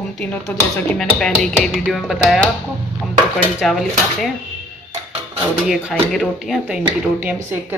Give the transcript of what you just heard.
हम तीनों तो जैसा कि मैंने पहले ही के वीडियो में बताया आपको, हम तो कढ़ी चावल ही खाते हैं और ये खाएंगे रोटियां, तो इनकी रोटियां भी सेक के।